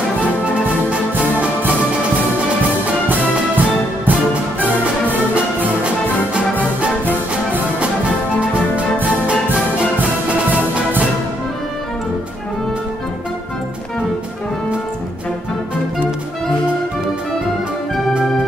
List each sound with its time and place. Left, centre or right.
0.8 s music: right
3.1 s music: right
9.2 s music: right